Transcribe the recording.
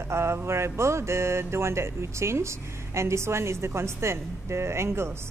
variable, the one that we change, and this one is the constant, the angles.